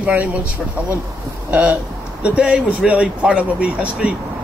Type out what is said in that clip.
Very much for coming. The day was really part of a wee history.